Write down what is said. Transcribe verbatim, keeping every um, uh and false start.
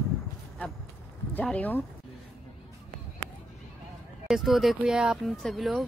अब जा रही हूँ। दोस्तों देखो ये आप सभी लोग।